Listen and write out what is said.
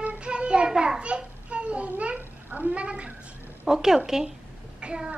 테리랑 같이, 헬리는 엄마랑 같이. 오케이, 오케이. 그럼.